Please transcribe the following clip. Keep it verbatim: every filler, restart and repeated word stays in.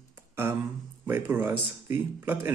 um, vaporize the blood.